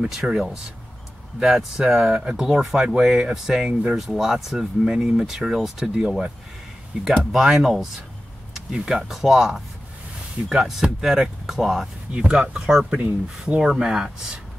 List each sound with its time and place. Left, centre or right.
0.0 s speech: centre
7.4 s speech: centre
12.1 s speech: right